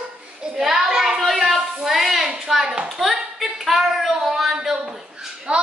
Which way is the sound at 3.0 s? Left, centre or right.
Centre.